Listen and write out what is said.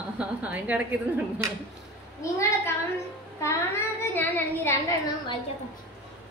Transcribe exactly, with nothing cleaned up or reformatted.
അതിന്റെ ഇടയ്ക്ക് ഇരുന്ന് നിങ്ങൾ കാണാതെ ഞാനാണെങ്കിൽ രണ്ടെണ്ണം വായിക്കാത്ത.